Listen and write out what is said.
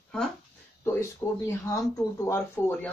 हाँ, तो इसको भी हम 2 2 are 4 या।